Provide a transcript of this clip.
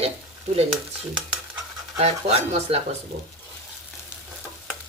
তুলে নিচ্ছি, তারপর মশলা কষবো।